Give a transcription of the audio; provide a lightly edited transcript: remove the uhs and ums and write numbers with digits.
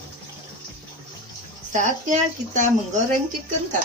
Saatnya kita menggoreng chicken.